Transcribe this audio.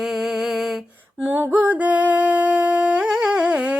ಮುಗುದೇ.